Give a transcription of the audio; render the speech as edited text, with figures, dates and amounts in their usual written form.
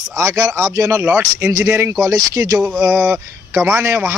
आकर आप जो है ना Lord's engineering college की जो कमान है वहाँ।